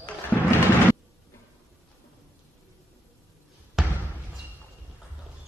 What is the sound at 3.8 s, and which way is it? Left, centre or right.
Basketball bounce, centre.